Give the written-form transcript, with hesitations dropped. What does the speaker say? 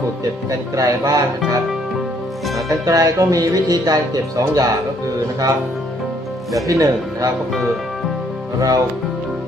ฝึกเก็บกรรไกรบ้างนะครับ กรรไกรก็มีวิธีการเก็บ 2 อย่างก็คือนะครับ แบบที่1นะครับก็คือ เรา